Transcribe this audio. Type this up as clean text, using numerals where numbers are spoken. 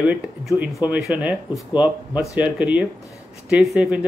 जो इन्फॉर्मेशन है उसको आप मत शेयर करिए। Stay safe in the.